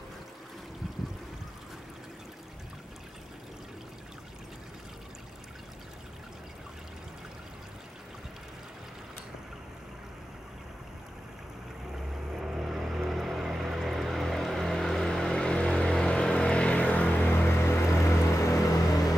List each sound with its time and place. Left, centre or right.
11.9 s boat: centre; by 17.3 s left
17.3 s vehicle: left